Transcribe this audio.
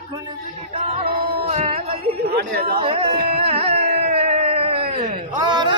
ठाड़े जाओ। अरे।